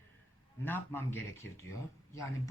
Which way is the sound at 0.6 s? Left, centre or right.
Centre.